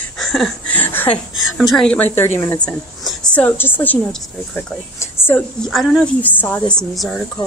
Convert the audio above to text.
I'm trying to get my 30 minutes in. So just to let you know, just very quickly. So I don't know if you saw this news article.